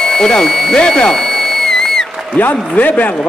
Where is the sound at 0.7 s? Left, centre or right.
Centre.